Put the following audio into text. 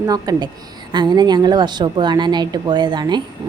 നോക്കണ്ടേ. അങ്ങനെ ഞങ്ങൾ വർക്ക്ഷോപ്പ് കാണാനായിട്ട് പോയതാണ്.